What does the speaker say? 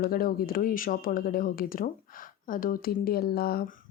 ಒಳಗಡೆ ಹೋಗಿದ್ರು, ಈ ಶಾಪ್ ಒಳಗಡೆ ಹೋಗಿದ್ರು. ಅದು ತಿಂಡಿ ಎಲ್ಲ.